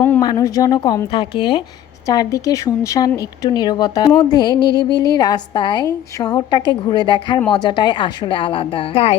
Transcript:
এবং মানুষজনও কম থাকে, চারদিকে শুনশান, একটু নীরবতার মধ্যে নিরিবিলি রাস্তায় শহরটাকে ঘুরে দেখার মজাটাই আসলে আলাদা। গাইস,